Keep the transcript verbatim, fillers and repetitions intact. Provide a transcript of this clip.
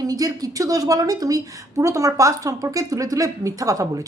নিজের কিচ্ছু দোষ বলনি, তুমি পুরো তোমার পাস্ট সম্পর্কে তুলে তুলে মিথ্যা কথা বলেছো।